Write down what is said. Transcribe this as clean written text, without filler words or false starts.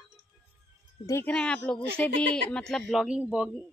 देख रहे हैं आप लोग, उसे भी मतलब ब्लॉगिंग।